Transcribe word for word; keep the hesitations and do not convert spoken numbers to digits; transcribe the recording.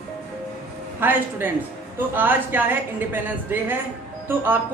Hi students, तो आज क्या है, इंडिपेंडेंस डे है, तो आपको।